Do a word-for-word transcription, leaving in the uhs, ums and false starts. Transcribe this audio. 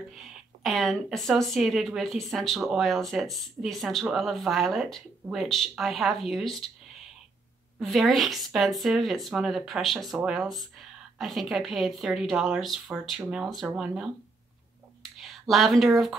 And associated with essential oils, it's the essential oil of violet, which I have used. Very expensive. It's one of the precious oils. I think I paid thirty dollars for two mils or one mil. Lavender, of